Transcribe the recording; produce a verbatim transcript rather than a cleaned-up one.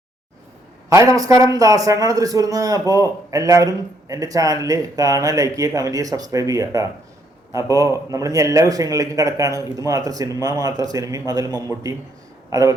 Hi, നമസ്കാരം. ദാസേട്ടനാണ് തൃശ്ശൂരിൽ നിന്ന്. അപ്പോൾ എല്ലാവരും എന്റെ ചാനൽ കാണാൻ ലൈക്ക് ചെയ്യുക, കമൻറ്റ് ചെയ്യുക, സബ്സ്ക്രൈബ് ചെയ്യുക കേട്ടോ. അപ്പോൾ നമ്മളിനി എല്ലാ വിഷയങ്ങളിലേക്കും കടക്കാണ്. ഇത് മാത്രം സിനിമ മാത്രം, സിനിമയും അതിൽ മമ്മൂട്ടിയും അതേപോലെ.